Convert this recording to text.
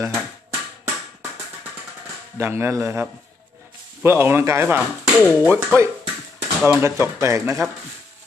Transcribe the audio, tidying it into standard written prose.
นะครับ ดังนั้นเลยครับ เพื่อออกกำลังกายหรือเปล่า โอ้ยโอ้ย ระวังกระจกแตกนะครับ